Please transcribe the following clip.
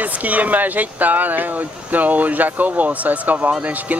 Disse que ia me ajeitar, né? Já que eu vou só escovar o dente aqui.